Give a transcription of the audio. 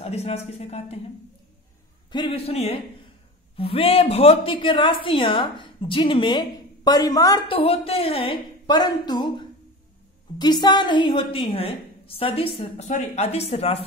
अदिश राशि किसे कहते हैं? फिर भी सुनिए, वे भौतिक राशियां जिनमें परिमाण तो होते हैं परंतु दिशा नहीं होती हैं, अदिश राशि।